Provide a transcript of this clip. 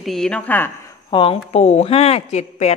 ดีเนาะค่ะ ของปู่ 578